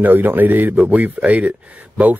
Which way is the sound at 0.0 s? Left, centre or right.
Right.